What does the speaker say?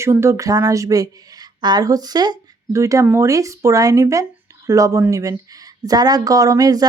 সুন্দর ঘ্রাণ আসবে। আর হচ্ছে দুইটা মরিচ পোড়ায় নেবেন, লবণ নেবেন। যারা গরমের।